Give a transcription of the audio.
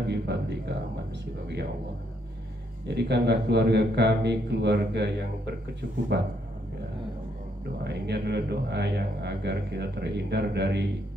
Bifadlika amman siwak. Ya Allah, jadikanlah keluarga kami keluarga yang berkecukupan. Ya. Doa ini adalah doa yang agar kita terhindar dari